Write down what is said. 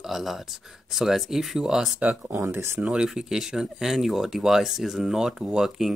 Alerts. So guys, if you are stuck on this notification and your device is not working